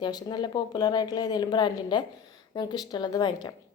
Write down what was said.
അത്യാവശ്യം നല്ല പോപ്പുലറായിട്ടുള്ള ഏതെങ്കിലും ബ്രാൻഡിന്റെ നിങ്ങൾക്ക് ഇഷ്ടമുള്ളത് വാങ്ങിക്കാം.